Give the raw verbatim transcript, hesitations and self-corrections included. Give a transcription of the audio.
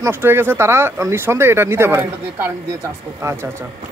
নষ্ট হয়ে গেছে তারা নিঃসন্দেহে এটা নিতে পারে। এটা দিয়ে কারেন্ট দিয়ে চার্জ করতে। আচ্ছা আচ্ছা।